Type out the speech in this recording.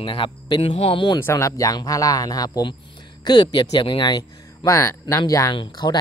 นะครับ เป็นฮอร์โมนสำหรับยางพารานะครับผม คือเปรียบเทียบง่ายๆว่าน้ำยางเขาได้